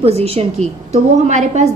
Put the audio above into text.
Position की, तो वो हमारे पास।